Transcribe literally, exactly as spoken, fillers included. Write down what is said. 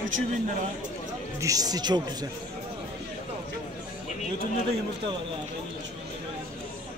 Üçü bin lira. Dişisi çok güzel. Götünde de yumurta var ha, belli şu anda belli.